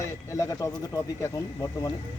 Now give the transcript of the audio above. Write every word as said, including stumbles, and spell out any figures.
এলাকা top of the topic এখন বর্তমানে।